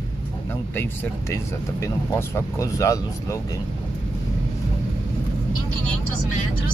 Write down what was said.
Não tenho certeza, também não posso acusá-los, Logan. Em 500 metros.